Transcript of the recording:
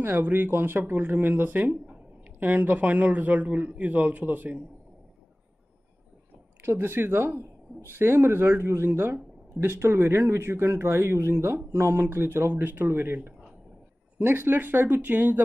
Every concept will remain the same and the final result is also the same. So this is the same result using the DistilVariant, which you can try using the nomenclature of DistilVariant. Next, let's try to change the